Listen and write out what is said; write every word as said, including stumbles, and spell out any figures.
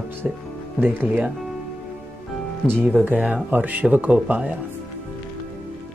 से देख लिया। जीव गया और शिव को पाया।